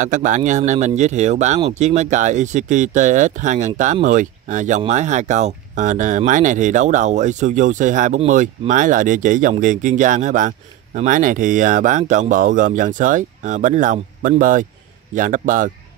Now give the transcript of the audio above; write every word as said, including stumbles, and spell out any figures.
Các bạn nha, hôm nay mình giới thiệu bán một chiếc máy cày Iseki tê ét hai nghìn tám mươi, à, dòng máy hai cầu. À, máy này thì đấu đầu Isuzu C hai bốn mươi, máy là địa chỉ dòng ghiền Kiên Giang các bạn. À, máy này thì bán trọn bộ gồm dàn xới, à, bánh lồng, bánh bơi, dàn đắp bờ.